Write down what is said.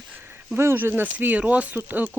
Ви вже на свій розсуд.